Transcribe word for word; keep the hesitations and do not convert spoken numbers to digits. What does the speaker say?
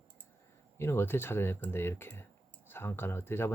이런 거 어떻게 찾아낼 건데, 이렇게 상한가는 어떻게 잡아?